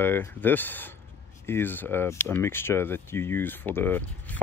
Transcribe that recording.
So this is a mixture that you use for the